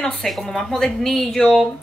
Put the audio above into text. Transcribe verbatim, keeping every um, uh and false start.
No sé, como más modernillo.